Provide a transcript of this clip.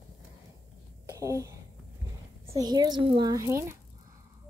Okay, so here's mine.